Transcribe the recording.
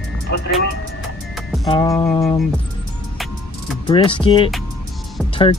What three meat? Brisket, turkey.